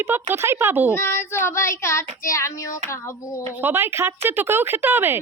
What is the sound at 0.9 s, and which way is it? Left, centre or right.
Child singing, left.